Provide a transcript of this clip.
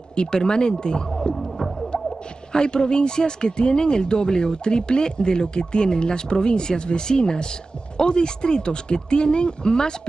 y permanente. Hay provincias que tienen el doble o triple de lo que tienen las provincias vecinas, o distritos que tienen más.